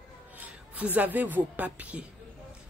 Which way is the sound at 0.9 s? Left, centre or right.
Right.